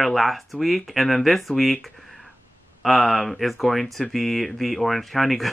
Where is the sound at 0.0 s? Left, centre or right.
Centre.